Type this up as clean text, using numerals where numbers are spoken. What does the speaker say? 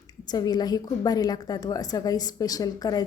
चवीलाही खूप भारी लागतात व असं काही स्पेशल करायचं.